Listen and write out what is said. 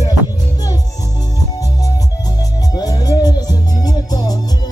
Para el sentimiento.